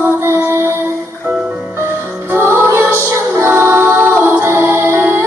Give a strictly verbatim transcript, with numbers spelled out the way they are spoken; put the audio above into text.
That. Oh, you should know that.